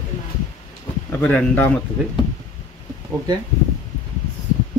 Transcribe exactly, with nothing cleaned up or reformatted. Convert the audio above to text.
അപ്പോൾ രണ്ടാമത്തത്. ഓക്കെ.